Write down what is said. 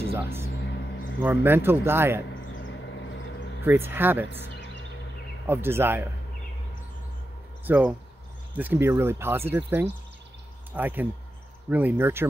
Us. Our mental diet creates habits of desire. So this can be a really positive thing. I can really nurture